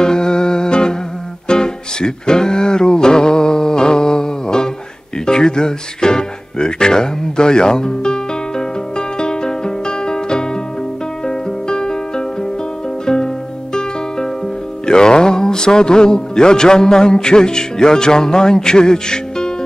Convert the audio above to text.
Siper olan igid əsgər möhkəm dayan. Ya azad ol, ya candan keç, ya candan keç.